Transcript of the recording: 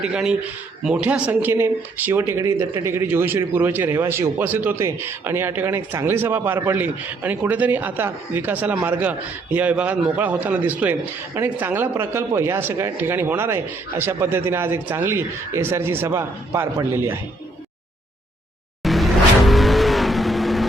ठिकाणी मोठ्या संख्येने शिवटेकडी, दत्तटेकडी, जोगेश्वरी पूर्वचे रहिवासी उपस्थित होते आणि या ठिकाणी एक चांगली सभा पार पडली आणि कुठेतरी आता विकासाला मार्ग या विभागात मोकळा होताना दिसतोय आणि एक चांगला प्रकल्प या सगळ्या ठिकाणी होणार आहे. अशा पद्धतीने आज एक चांगली SRची सभा पार पडलेली आहे.